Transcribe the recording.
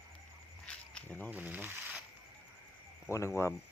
หยังเนาะบัดนี้เนาะ โอ้ นึกว่า